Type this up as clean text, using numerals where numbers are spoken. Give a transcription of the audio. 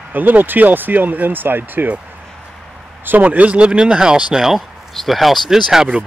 A little TLC on the inside too. Someone is living in the house now, so the house is habitable.